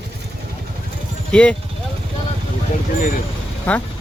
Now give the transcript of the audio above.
हे हा.